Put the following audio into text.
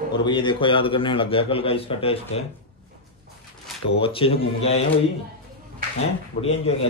और भाई ये देखो याद करने में लग गया, कल का इसका टेस्ट है, तो अच्छे से घूम के आए हैं भाई, हैं बढ़िया एंजॉय किया।